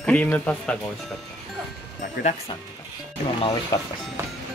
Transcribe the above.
クリームパスタが美味しかった。具沢山って感じ。でもまあ美味しかったっすね。